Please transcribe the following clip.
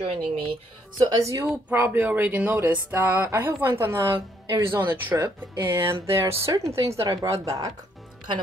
Joining me. So as you probably already noticed, I have went on a Arizona trip, and there are certain things that I brought back, kind of.